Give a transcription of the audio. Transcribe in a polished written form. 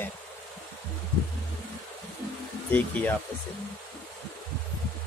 देखिए आप इसे।